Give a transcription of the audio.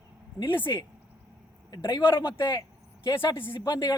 ನಿಲ್ಲಿಸಿ ಡ್ರೈವರು ಮತ್ತು KSRTC ಸಿಬ್ಬಂದಿಗಳ.